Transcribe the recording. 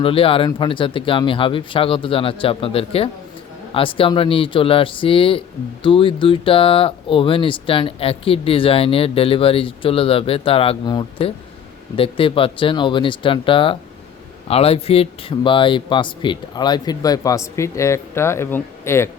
মণ্ডলী, RN furniture থেকে আমি হাবিব স্বাগত জানাচ্ছি আপনাদেরকে। আজকে আমরা নিয়ে চলে আসছি দুইটা ওভেন স্ট্যান্ড একই ডিজাইনের, ডেলিভারি চলে যাবে তার আগ মুহূর্তে। দেখতেই পাচ্ছেন ওভেন স্ট্যান্ডটা 2.5 feet by 5 feet, 2.5 feet by 5 feet একটা এবং এক।